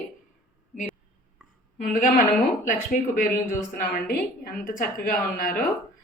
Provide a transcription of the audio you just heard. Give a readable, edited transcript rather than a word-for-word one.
మీరు ముందుగా మనము లక్ష్మీ కుబేరులను చూస్తున్నామండి. ఎంత చక్కగా ఉన్నారో.